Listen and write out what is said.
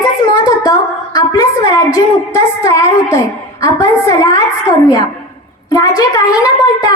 मत होतं, आपलं स्वराज्य नुकतंच तयार होतंय, आपण सलाहच करूया. राजे काही न बोलता.